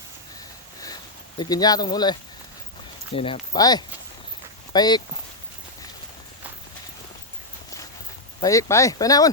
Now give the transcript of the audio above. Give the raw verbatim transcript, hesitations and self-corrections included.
ไปกินหญ้าตรงนู้นเลย นี่นะครับ ไป ไปอีก ไปอีก ไป ไปหน้ามัน